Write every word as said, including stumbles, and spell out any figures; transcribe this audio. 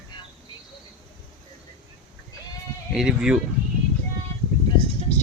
ఇది వ్యూ.